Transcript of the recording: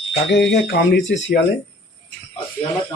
কাকে কাকে কামড়িয়েছে শিয়ালে? আর শিয়ালে।